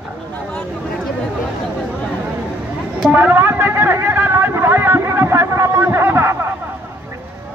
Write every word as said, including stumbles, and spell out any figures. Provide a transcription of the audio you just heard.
पहलवान देखे रहिएगा लालजी भाई, आप ही का फैसला मान्य होगा।